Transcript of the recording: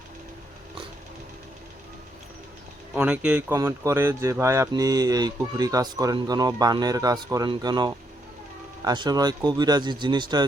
অনেকেই কমেন্ট করে যে ভাই আপনি এই কুফরি কাজ করেন কেন, বানের কাজ করেন কেন? আসলে ভাই কবিরাজি জিনিসটা।